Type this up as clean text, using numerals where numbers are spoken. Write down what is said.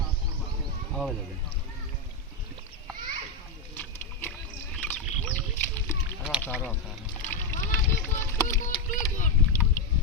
আরো আছে, আরো আছে।